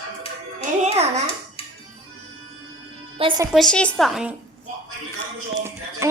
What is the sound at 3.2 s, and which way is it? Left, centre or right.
Speech, centre.